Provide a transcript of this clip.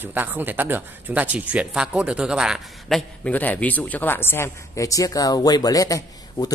Chúng ta không thể tắt được, chúng ta chỉ chuyển pha cốt được thôi các bạn ạ. Đây, mình có thể ví dụ cho các bạn xem cái chiếc Waveblaze đây.